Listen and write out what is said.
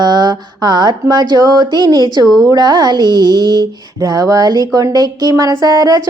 ఆత్మజ్యోతిని చూడాలి, రావాలి కొండెక్కి మనసారా.